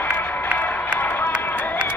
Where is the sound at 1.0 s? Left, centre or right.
Left.